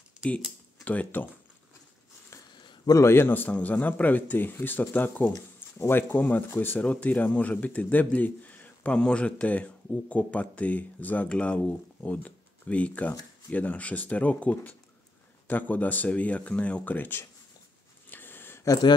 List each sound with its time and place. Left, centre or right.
0.8 s a man's voice: left
3.0 s a man's voice: left
3.3 s a man's voice: left
5.8 s speech: left
6.8 s a man's voice: left
11.2 s a man's voice: left
18.1 s a sound: left